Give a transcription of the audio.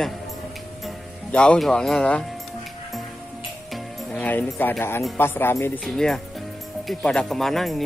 Jauh soalnya ya. Nah, ini keadaan pas rame di sini ya. Tapi pada kemana ini?